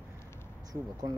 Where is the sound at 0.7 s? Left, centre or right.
Right.